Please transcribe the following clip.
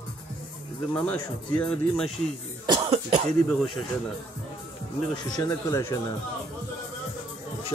וממש הוא תיאר לי מה שיקרה לי בראש השנה. מראש השנה כל השנה.